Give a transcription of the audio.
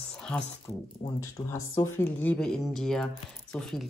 Hast du. Und du hast so viel Liebe in dir, so viel